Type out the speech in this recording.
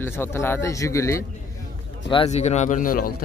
Sotiladi Jiguli VAZ 2106.